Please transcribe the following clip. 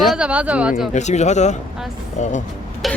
맞아. 열심히 좀 하자. 알았어. 어.